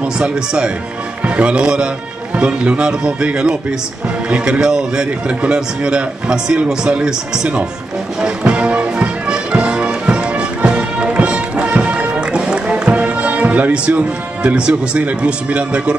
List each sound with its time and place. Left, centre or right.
1.2 s speech: right
8.2 s music: right